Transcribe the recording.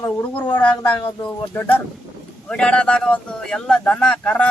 ಹುಡುಗರು ಓಡಾಡ್ದಾಗ ಒಂದು, ದೊಡ್ಡವರು ಓಡಾಡೋದಾಗ ಒಂದು, ಎಲ್ಲ ದನ ಕರ.